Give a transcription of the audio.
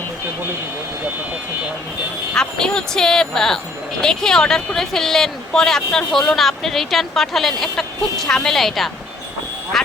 বলে দিব, যদি আপনার পছন্দ হয় নিবেন। আপনি হচ্ছে দেখে অর্ডার করে ফেললেন, পরে আপনার হলো না, আপনি রিটার্ন পাঠালেন, একটা খুব ঝামেলা এটা। আর